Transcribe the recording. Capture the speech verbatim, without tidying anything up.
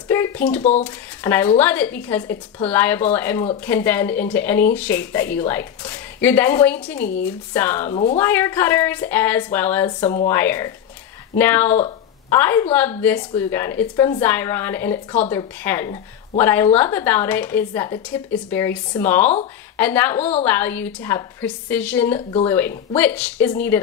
Very paintable, and I love it because it's pliable and can bend into any shape that you like. You're then going to need some wire cutters as well as some wire. Now, I love this glue gun. It's from Xyron and it's called their Pen. What I love about it is that the tip is very small, and that will allow you to have precision gluing, which is needed.